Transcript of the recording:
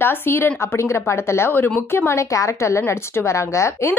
சீரன் அப்படிங்கிற படத்துல ஒரு முக்கியமான கேரக்டர்ல நடிச்சிட்டு வராங்க. இந்த